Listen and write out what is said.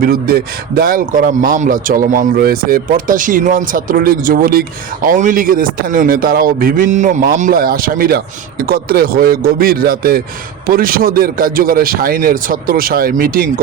বিরুদ্ধে দায়ের করা মামলা চলমান রয়েছে। পরতাশী ইউনিয়ন ছাত্রলীগ, যুবলীগ, আওয়ামী লীগের স্থানীয় নেতারাও বিভিন্ন মামলায় আসামিরা একত্রে হয়ে গভীর রাতে পরিষদের কার্যকরে শাহিনের ছত্রছায়ায় মিটিং।